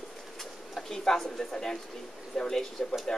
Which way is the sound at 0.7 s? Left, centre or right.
Centre.